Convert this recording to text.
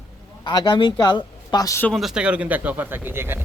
আগামীকাল 550 টাকারও কিন্তু একটা অফার থাকবে যে এখানে।